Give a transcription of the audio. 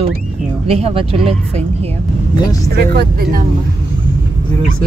Yeah. They have a to let sign here. Yes, record the number. 07.